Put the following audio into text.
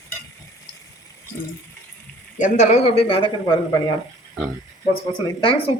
எந்த அளவுக்கு அப்படியே மிதக்குது பாருங்க பணியாரம். பொசு பொசுன்னு. இதுதாங்க.